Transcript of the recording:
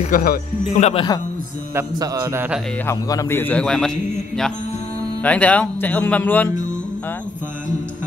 Thôi, không đập nữa, đập sợ là lại hỏng con âm ly ở dưới của em mất nhá. Đấy anh thấy không, chạy âm âm luôn. Đấy.